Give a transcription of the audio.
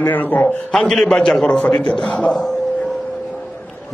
Kɔ hankili ba jankaro fari tɛ da la.